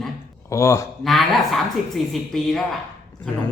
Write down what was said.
โอ้ นานแล้ว30-40 ปีแล้วล่ะขนม